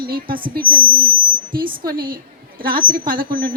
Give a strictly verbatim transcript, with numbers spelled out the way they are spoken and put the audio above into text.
పసిబిడ్డల్ని తీసుకొని రాత్రి పదకొండున్నర.